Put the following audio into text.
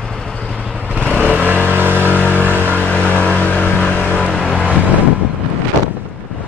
(no speech)